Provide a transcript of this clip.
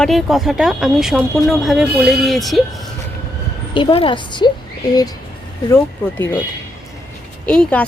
খাবারের কথাটা আমি সম্পূর্ণভাবে বলে দিয়েছি। এবার আসছি এর রোগ প্রতিরোধ। এই গাছ।